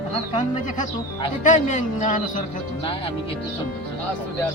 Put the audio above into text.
हलका अन्न जे खातो ते टायमिंग अनुसार खातो. नाही, आम्ही घेतो समजून. असू द्या.